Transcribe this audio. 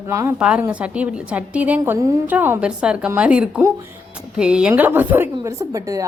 தான் பாருங்கள், சட்டி தான் கொஞ்சம் பெருசாக இருக்க மாதிரி இருக்கும். இப்போ எங்களை பொறுத்த வரைக்கும் பெருசு, பட்டு.